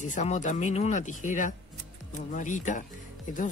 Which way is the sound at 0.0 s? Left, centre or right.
Left.